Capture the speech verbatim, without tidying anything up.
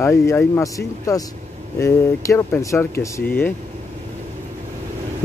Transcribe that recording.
Hay, hay más cintas. Eh, quiero pensar que sí, ¿eh?